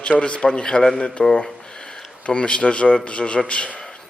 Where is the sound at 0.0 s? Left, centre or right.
Left.